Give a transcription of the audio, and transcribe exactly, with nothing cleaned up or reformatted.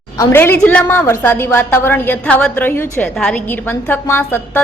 અમરેલી જિલ્લામાં વરસાદી વાતાવરણ યથાવત રહ્યું છે. ધારી ગીર પંથકમાં સતત.